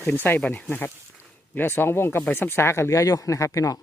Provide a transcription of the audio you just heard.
ขึ้นไส้บัดนี้นะครับ เหลือสองวงกับใบซ้ำสาก็เหลืออยู่นะครับพี่น้อง